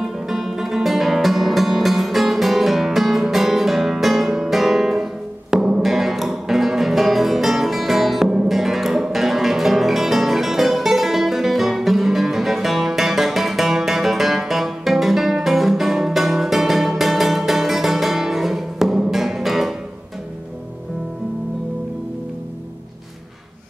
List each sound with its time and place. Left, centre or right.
0.0 s music: centre